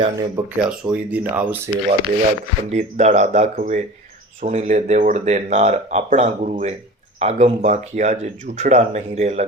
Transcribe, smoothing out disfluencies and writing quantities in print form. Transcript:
ને ભખ્યા સોઈ દિન આવશે વા દેવા પંડિત દાડા દાખવે. સુણી લે દેવળ દે નાર આપણા ગુરુએ આગમ ભાખિયા જે જૂઠડા નહીં રે.